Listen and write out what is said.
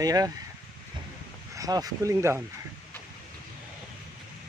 Ya, half cooling down.